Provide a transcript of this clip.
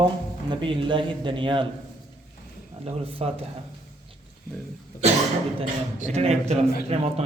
নবী দানিয়াল লাহুল ফাতিহা। এটা নিয়ে ইখতিলাফ, এটা নিয়ে মত।